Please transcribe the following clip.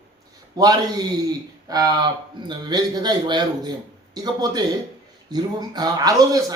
వారి వేదికగా 26 ఉదయం. ఇకపోతే ఆ రోజే.